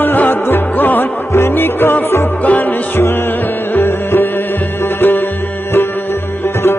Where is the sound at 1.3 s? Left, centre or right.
Left.